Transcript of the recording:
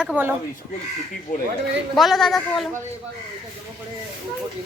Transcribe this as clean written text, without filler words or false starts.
বলো। স্কুল ছুটি পড়ে গেছে। বলো দাদাকে বলো।